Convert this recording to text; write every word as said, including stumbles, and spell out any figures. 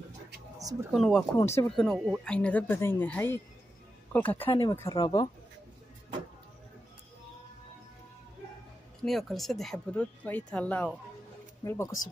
Sibirkuna waa kuwan, sibirkuna uu caynado badan yahay. Kolka kan imika rabo kani oo kale saddex xabadood waa ii taallaa oo meel baan ku.